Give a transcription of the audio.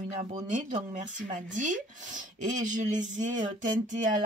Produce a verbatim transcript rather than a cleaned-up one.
Une abonnée, donc merci Madi. Et je les ai teintés à la